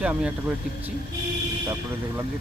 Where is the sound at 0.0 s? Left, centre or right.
Centre.